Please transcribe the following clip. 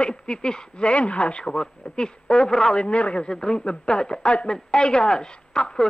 Dit is zijn huis geworden. Het is overal en nergens. Het dringt me buiten, uit mijn eigen huis, stap voor